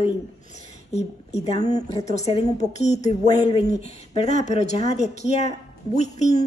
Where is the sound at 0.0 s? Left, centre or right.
Left.